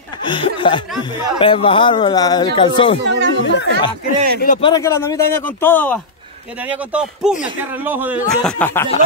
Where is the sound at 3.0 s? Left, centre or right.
Right.